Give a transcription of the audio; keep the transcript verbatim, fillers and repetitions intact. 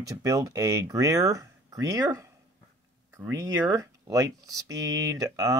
To build a Greer, Greer, Greer Lightspeed. Um,